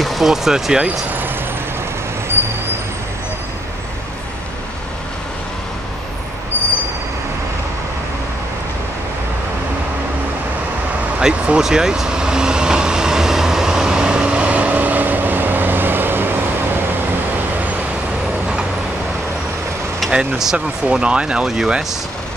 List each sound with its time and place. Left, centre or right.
0.0 s speech: centre
11.1 s vehicle: centre; by 16.3 s right
20.1 s speech: centre